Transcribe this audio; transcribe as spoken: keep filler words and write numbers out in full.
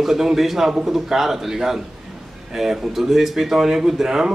Nunca dei um beijo na boca do cara, tá ligado? É, com todo respeito ao Nego Drama.